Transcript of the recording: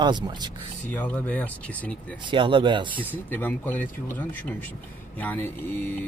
Az mı açık? Siyahla beyaz kesinlikle. Siyahla beyaz. Kesinlikle ben bu kadar etkili olacağını düşünmemiştim. Yani.